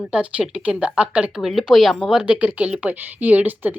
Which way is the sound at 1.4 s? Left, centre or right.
Centre.